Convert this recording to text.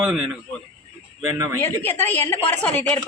போதுங்க, எனக்கு போதும். வேணா வாங்கிக்க. எதுக்கு எத்தனை என்ன குறை சொல்லிட்டே இருப்ப?